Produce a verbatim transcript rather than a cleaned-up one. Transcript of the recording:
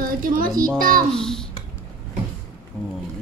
Itu mas hitam. Oh.